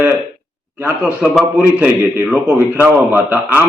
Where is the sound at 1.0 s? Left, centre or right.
Centre.